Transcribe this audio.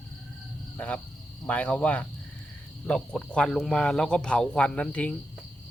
นะครับ หมายความว่า เรากดควันลงมาแล้วก็เผาควันนั้นทิ้ง